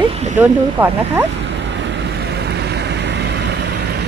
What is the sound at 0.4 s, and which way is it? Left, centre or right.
Speech, centre.